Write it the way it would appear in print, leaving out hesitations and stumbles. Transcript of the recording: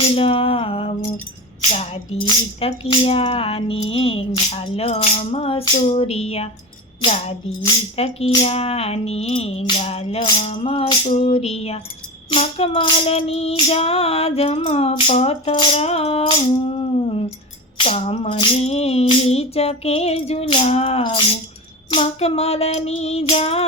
ઝુલાવું. ગાદી તકિયાને ગાલ મસૂરિયા, ગાદી તકિયાને ગાલ મસૂરિયા, મખમલની જાજમ પથરાવું, તમને હિચકે ઝુલાવું, મખમલની.